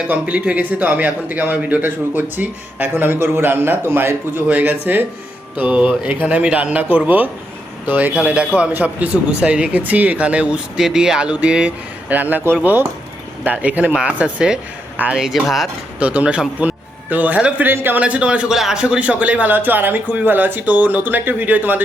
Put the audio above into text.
Complete হয়ে গেছে। তো আমি এখন থেকে আমার ভিডিওটা শুরু করছি। এখন আমি করব রান্না। তো মায়ের পুজো হয়ে গেছে, তো এখানে আমি রান্না করব। তো এখানে দেখো আমি সব কিছু গুছাই রেখেছি। এখানে উস্তে দিয়ে আলু দিয়ে রান্না করব। এখানে মাছ আছে আর এই যে ভাত। তো তোমরা সম্পূর্ণ। তো হ্যালো ফ্রেন্ড, কেমন আছো তোমরা সকলে? আশা করি সকলেই ভালো আছো আর আমি খুবই ভালো আছি। তো নতুন একটা ভিডিও তোমাদের।